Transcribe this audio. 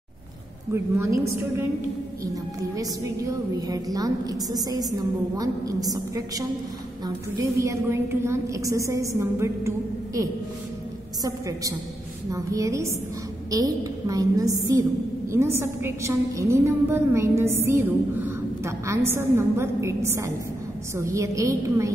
Good morning student. In a previous video we had learned exercise number 1 in subtraction. Now today we are going to learn exercise number 2A, subtraction. Now here is 8 minus 0. In a subtraction, any number minus 0, the answer number itself. So here 8